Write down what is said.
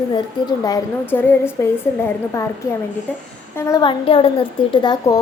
നിർത്തിയിട്ടുണ്ടായിരുന്നു. ചെറിയൊരു സ്പേസ് ഉണ്ടായിരുന്നു പാർക്ക് ചെയ്യാൻ വേണ്ടിയിട്ട്. ഞങ്ങൾ വണ്ടി അവിടെ നിർത്തിയിട്ട് ഇതാ.